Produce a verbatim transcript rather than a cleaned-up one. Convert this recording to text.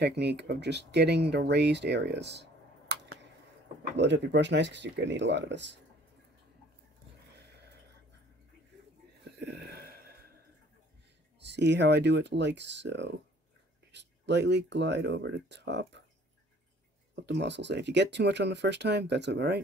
Technique of just getting the raised areas. Load up your brush nice because you're gonna need a lot of this. See how I do it like so. Just lightly glide over the top of the muscles. And if you get too much on the first time, that's alright.